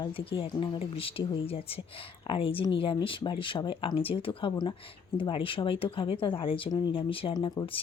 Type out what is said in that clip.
থেকে এক নাগাড়ে বৃষ্টি হয়েই যাচ্ছে। আর এই যে নিরামিষ, বাড়ির সবাই, আমি যেহেতু খাবো না, কিন্তু বাড়ির সবাই তো খাবে, তা তাদের জন্য নিরামিষ রান্না করছি।